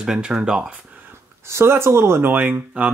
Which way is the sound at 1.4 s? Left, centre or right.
Right.